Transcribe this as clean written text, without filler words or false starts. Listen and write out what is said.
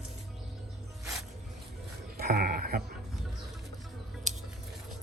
ผ่าครับ